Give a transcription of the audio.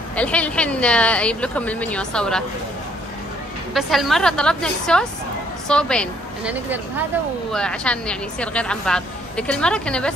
الحين أجيب لكم المنيو صوره، بس هالمرة طلبنا الصوص صوبين، ان نقدر بهذا وعشان يعني يصير غير عن بعض. ذيك المرة كنا بس.